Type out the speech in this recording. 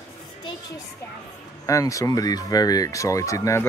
And somebody's very excited. Now